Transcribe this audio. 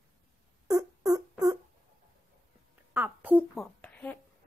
I pooped my pants.